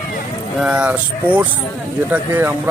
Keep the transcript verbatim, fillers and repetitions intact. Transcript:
Sports যেটাকে আমরা।